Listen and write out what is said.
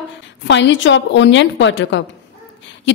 finely chopped onion quarter cup. ये।